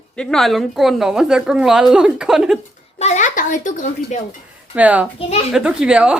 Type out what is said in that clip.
เด็กหน่อยหลงกลเนาะมาเสือกงร้อนหลงกล มาแล้วแต่ไอ้ตุ๊กของพี่เบล แม่เหรอไอ้ตุ๊กขี้เบล.